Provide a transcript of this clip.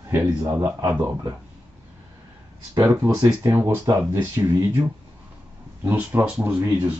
Realizada a dobra. Espero que vocês tenham gostado deste vídeo. Nos próximos vídeos